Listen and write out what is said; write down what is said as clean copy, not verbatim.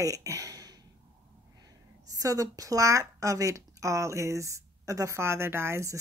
So the plot of it all is the father dies, the